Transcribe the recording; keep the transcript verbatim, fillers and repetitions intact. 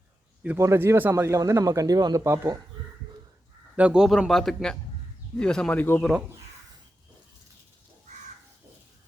இது போன்ற ஜீவசமாதிகளை வந்து நம்ம கண்டிப்பாக வந்து பார்ப்போம். இந்த கோபுரம் பார்த்துக்குங்க, ஜீவசமாதி கோபுரம்.